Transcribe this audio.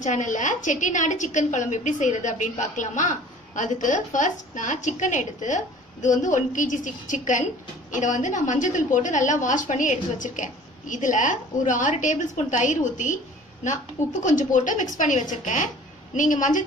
சேனல்ல செட்டிநாடு சிக்கன் குழம்பு எப்படி செய்யறது அப்படின்னு பார்க்கலாமா? அதுக்கு ஃபர்ஸ்ட் நான் சிக்கன் எடுத்து, இது வந்து 1 kg chicken. இதை வந்து நான் மஞ்சத்தூள் போட்டு நல்லா வாஷ் பண்ணி எடுத்து வச்சிருக்கேன். இதுல ஒரு 6 டேபிள் ஸ்பூன் தயிர் ஊற்றி நான் உப்பு கொஞ்சம் போட்டு மிக்ஸ் பண்ணி வச்சிருக்கேன். நீங்க மஞ்சள்